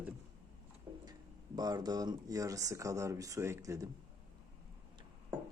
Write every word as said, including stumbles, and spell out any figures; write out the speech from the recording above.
Bardağın yarısı kadar bir su ekledim.